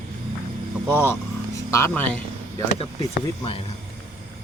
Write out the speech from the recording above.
แล้วก็สตาร์ทใหม่ เดี๋ยวจะปิดสวิตช์ใหม่นะครับ